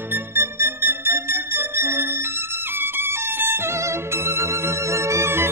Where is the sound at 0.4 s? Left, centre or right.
Right.